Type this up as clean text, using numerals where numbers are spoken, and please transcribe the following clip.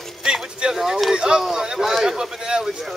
D, what you tell me? No, it was up in the air with you.